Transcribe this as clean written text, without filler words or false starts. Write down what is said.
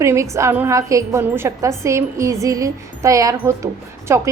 Premix आणून हा cake बनवू शकता. सेम इझिली तयार होतो. चॉकलेट.